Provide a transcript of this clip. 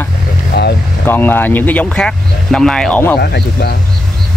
Còn những cái giống khác năm nay ổn không? 20 bao.